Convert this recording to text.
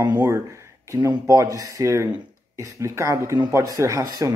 Amor que não pode ser explicado, que não pode ser racional.